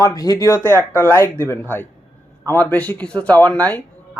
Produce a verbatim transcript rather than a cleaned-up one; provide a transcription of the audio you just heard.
আমার ভিডিওতে একটা লাইক দিবেন ভাই, আমার বেশি কিছু চাওয়ার নাই।